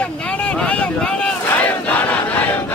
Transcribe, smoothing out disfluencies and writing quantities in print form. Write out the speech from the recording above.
தானா நியாயம் தானா?